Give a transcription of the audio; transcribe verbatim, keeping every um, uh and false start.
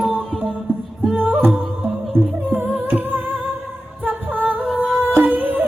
คลุมเครือ จะเผย